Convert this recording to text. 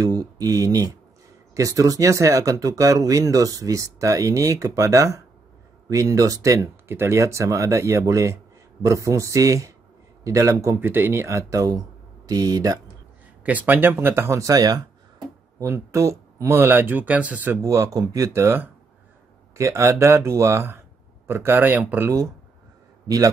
ini. Oke, seterusnya saya akan tukar Windows Vista ini kepada Windows 10. Kita lihat sama ada ia boleh berfungsi di dalam komputer ini atau tidak. Oke, sepanjang pengetahuan saya, untuk melajukan sesebuah komputer, ada dua perkara yang perlu dilakukan.